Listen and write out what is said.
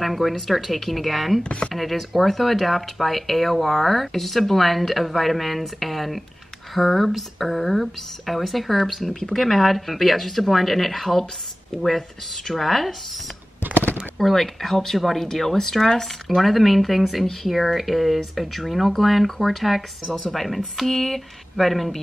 I'm going to start taking again, and it is OrthoAdapt by AOR. It's just a blend of vitamins and herbs. I always say herbs and then people get mad. But yeah, it's just a blend and it helps with stress, or like helps your body deal with stress. One of the main things in here is adrenal gland cortex. There's also vitamin C, vitamin B.